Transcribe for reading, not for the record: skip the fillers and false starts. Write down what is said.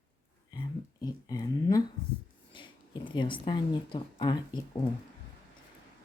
М і Н. І дві останні то А і У.